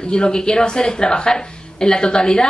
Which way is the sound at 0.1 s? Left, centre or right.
Centre.